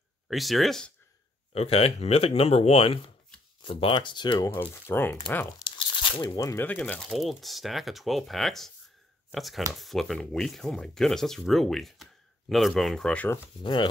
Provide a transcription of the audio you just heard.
Are you serious? Okay, mythic number 1 for box 2 of Throne. Wow. Only one mythic in that whole stack of 12 packs? That's kind of flipping weak. Oh my goodness, that's real weak. Another Bone Crusher. All right.